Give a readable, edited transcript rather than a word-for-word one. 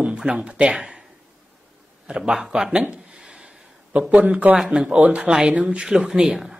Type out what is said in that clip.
ក្នុងផ្ទះរបស់គាត់ហ្នឹង ប្រពន្ធគាត់និងប្អូនថ្លៃនឹងឆ្លោះគ្នា។